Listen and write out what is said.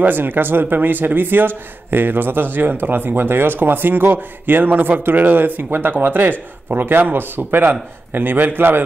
En el caso del PMI Servicios, los datos han sido en torno al 52,5 y en el manufacturero de 50,3, por lo que ambos superan el nivel clave.